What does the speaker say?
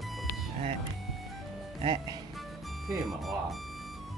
はい。はい。テーマは。